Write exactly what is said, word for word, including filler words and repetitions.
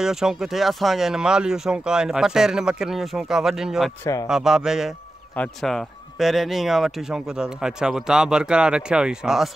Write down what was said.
جو شوق ٿئي، اسان کي هن مال جو شوق آهي، هن پٽيرن ٻڪرين جو شوق آهي، وڏين جو. اڇا. ها، بابي کي. اڇا. پهرين ڏينهن کان وٺي شوق اٿس. اڇا، پوءِ توهان برقرار رکيا هئي شوق؟ ها.